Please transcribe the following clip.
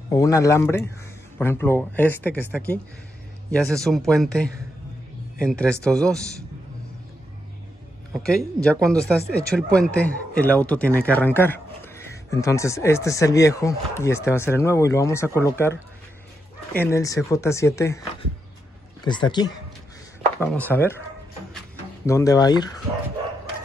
O un alambre, por ejemplo este que está aquí, y haces un puente entre estos dos. Ok, ya cuando estás hecho el puente, el auto tiene que arrancar. Entonces este es el viejo y este va a ser el nuevo, y lo vamos a colocar en el CJ7 que está aquí. Vamos a ver dónde va a ir.